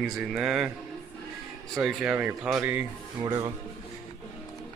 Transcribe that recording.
In there. So if you're having a party or whatever.